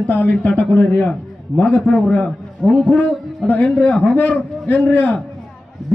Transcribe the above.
Aling Tata College rea Mage Porob rea ungkuru, ando en rea hobor, en rea